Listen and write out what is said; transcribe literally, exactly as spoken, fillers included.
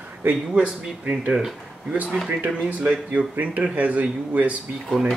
A U S B printer. U S B printer means like your printer has a U S B connect.